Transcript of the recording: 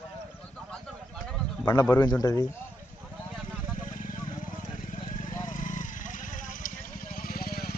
బండ బరువు ఎంత ఉంటుంది?